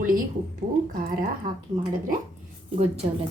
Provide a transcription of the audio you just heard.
ಹುಳಿ, ಉಪ್ಪು, ಖಾರ ಹಾಕಿ ಮಾಡಿದ್ರೆ ಗೊಜ್ಜು ಅವಲಕ್ಕಿ.